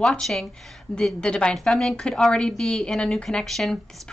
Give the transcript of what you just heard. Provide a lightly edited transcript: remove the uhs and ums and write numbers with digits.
Watching, the Divine Feminine could already be in a new connection. This